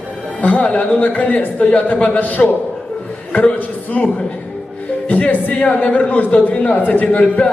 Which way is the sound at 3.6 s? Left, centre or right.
Left.